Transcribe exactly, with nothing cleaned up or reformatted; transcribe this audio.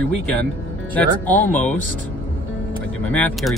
Weekend. Sure. That's almost, if I do my math, carry